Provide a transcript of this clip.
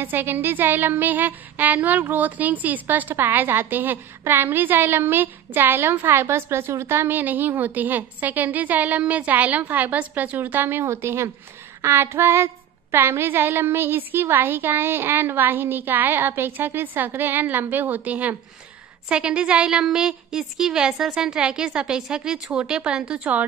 Secondary xylem में है annual growth rings स्पष्ट पाए जाते हैं। प्राइमरी जाइलम में जाइलम फाइबर्स प्रचुरता में नहीं होते हैं। सेकेंडरी जाइलम में जाइलम फाइबर्स प्रचुरता में होते हैं। आठवां है प्राइमरी जाइलम में इसकी वाहिकाएं एंड वाहिनिकाएं अपेक्षाकृत संकरे एंड लंबे होते हैं। सेकेंडरी जाइलम में इसकी vessels and tracheids अपेक्षाकृत छोटे परंतु चौड़े।